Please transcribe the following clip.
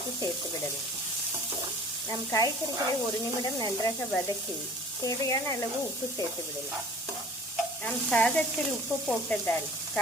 சேர்த்து விடலாம். நாம் காய்கறிகளை ஒரு நிமிடம் நன்றாக வதக்கி தேவையான அளவு உப்பு சேர்த்து விடலாம். நாம் சாதத்தில் உப்பு போட்டதால்.